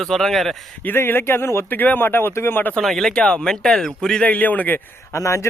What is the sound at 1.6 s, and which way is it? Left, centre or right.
Speech, left.